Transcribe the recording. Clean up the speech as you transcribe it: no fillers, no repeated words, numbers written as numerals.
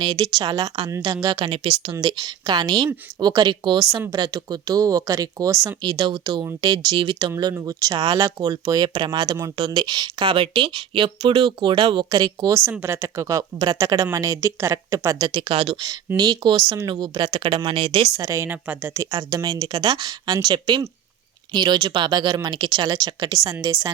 అనేది చాలా అందంగా కనిపిస్తుంది. కానీ ఒకరి కోసం బ్రతుకుతూ ఒకరి కోసం ఇదవుతూ ఉంటే జీవితంలో నువ్వు చాలా కోల్పోయే ప్రమాదం ఉంటుంది. కాబట్టి ఎప్పుడూ కూడా ఒకరి కోసం బ్రతకడం అనేది కరెక్ట్ పద్ధతి కాదు. నీ కోసం నువ్వు బ్రతకడం అనేదే సరైన పద్ధతి. అర్థమైంది కదా అని చెప్పి ఈరోజు బాబాగారు మనకి చాలా చక్కటి సందేశాన్ని.